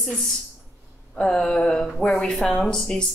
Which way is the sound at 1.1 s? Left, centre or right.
Centre.